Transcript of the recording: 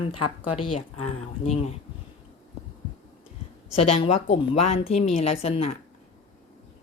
ทับก็เรียกอ้าวนี่ไง แสดงว่ากลุ่มว่านที่มีลักษณะ